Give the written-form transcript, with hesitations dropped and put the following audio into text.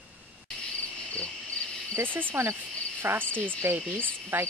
This is one of Frosty's babies by